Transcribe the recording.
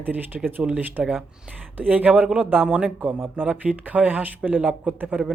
30 থেকে 40 টাকা। তো এই খাবারগুলোর দাম অনেক কম। আপনারা ফিড খাওয়ায় হাঁস পেলে লাভ করতে পারবেন।